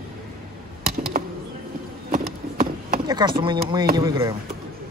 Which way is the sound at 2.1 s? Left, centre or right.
Right.